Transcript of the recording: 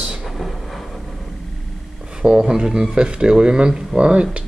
450 lumen light.